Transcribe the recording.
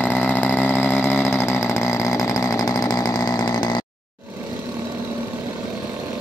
(no speech)